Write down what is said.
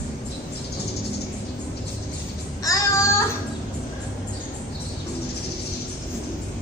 哎呦！